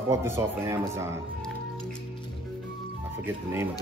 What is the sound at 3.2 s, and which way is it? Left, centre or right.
Speech, centre.